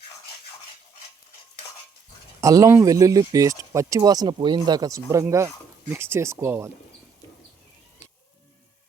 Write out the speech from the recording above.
అల్లం వెల్లుల్లి పేస్ట్ పచ్చివాసన పోయిందాకా శుభ్రంగా మిక్స్ చేసుకోవాలి.